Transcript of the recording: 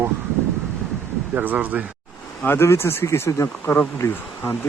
Як завжди. А дивіться, скільки сьогодні кораблів.